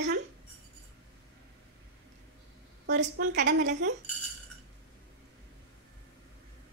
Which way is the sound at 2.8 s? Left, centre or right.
Right.